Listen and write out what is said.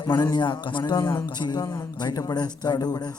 మనల్ని ఆ కష్టాల నుంచి బయటపడేస్తాడు.